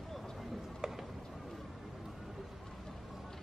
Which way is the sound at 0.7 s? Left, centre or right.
Centre.